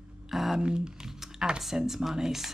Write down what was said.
AdSense monies.